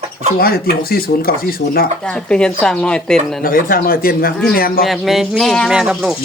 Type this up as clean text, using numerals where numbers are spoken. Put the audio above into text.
สู้เขาจะตี640 940เนาะ จ้ะ ไปเห็นสร้างน้อยเต้นน่ะ เราเห็นสร้างน้อยเต้นไหมมีแมนบ่ แม่แม่มีแม่กับลูก